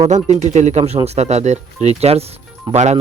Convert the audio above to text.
প্রধান তিনটি টেলিকম সংস্থা তাদের রিচার্জ বাড়ানো।